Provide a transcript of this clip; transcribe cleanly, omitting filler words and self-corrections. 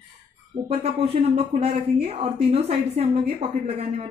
ऊपर का पोर्शन हम लोग खुला रखेंगे और तीनों साइड से हम लोग ये पॉकेट लगाने वाले।